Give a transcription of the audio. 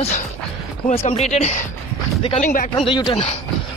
Who has completed, they're coming back from the U-turn.